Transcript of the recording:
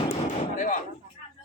ได้บ่